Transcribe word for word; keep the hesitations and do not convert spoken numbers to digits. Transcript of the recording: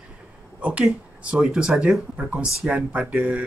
Okey, so itu saja perkongsian pada.